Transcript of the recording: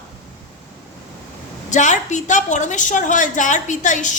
যার পিতা পরমেশ্বর হয়, যার পিতা ঈশ্বর।